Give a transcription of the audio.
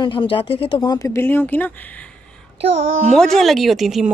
हम जाते थे तो वहाँ पे बिल्लियों की ना मौजें लगी होती थी।